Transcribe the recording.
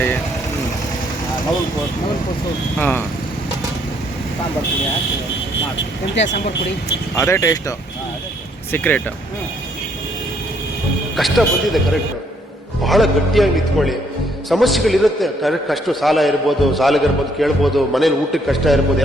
ನವಲ್ಕೋಸು. ಸಾಂಬಾರು ಪುಡಿ ಹಾಕಿ ಮಾಡ್ತೀವಿ. ಮೆಂತ್ಯ ಸಾಂಬಾರು ಪುಡಿ. ಅದೇ ಟೇಸ್ಟು, ಸೀಕ್ರೆಟ್. ಕಷ್ಟ ಬಂದಿದೆ ಕರೆಕ್ಟ್, ಬಹಳ ಗಟ್ಟಿಯಾಗಿ ನಿಂತ್ಕೊಳ್ಳಿ. ಸಮಸ್ಯೆಗಳಿರುತ್ತೆ ಕರೆಕ್ಟ್, ಕಷ್ಟ, ಸಾಲ ಇರ್ಬೋದು, ಸಾಲಗಾರ ಬಂದು ಕೇಳ್ಬೋದು, ಮನೇಲಿ ಊಟಕ್ಕೆ ಕಷ್ಟ ಇರ್ಬೋದು.